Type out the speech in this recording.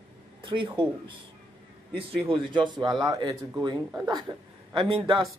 Three holes. These three holes is just to allow air to go in, and that, I mean, that's